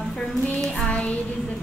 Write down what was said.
For me, I disagree.